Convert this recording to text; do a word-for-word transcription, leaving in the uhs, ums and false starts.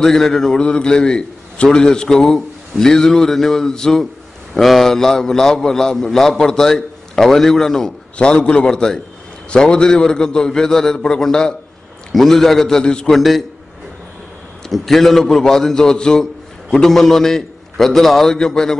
తగినటువంటి ఒడిదుడుకులేవి చోటు చేసుకోవు. లీజులు, రెన్యువల్స్ లాభ లాభపడతాయి. అవన్నీ కూడాను సానుకూల పడతాయి. సహోదరి వర్గంతో విభేదాలు ఏర్పడకుండా ముందు జాగ్రత్తలు తీసుకోండి. కీళ్ల నొప్పులు బాధించవచ్చు. కుటుంబంలోని పెద్దల ఆరోగ్యం పైన.